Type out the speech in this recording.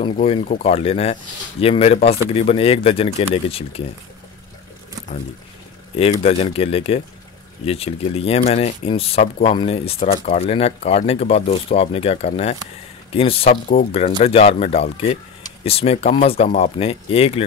उनको इनको काट लेना है। ये मेरे पास तकरीबन 1 दर्जन केले के छिलके हैं। हाँ जी, 1 दर्जन केले के ये छिलके लिए हैं मैंने। इन सब को हमने इस तरह काट लेना है। काटने के बाद दोस्तों आपने क्या करना है कि इन सब को ग्राइंडर जार में डाल के इसमें कम अज़ कम आपने 1 लीटर।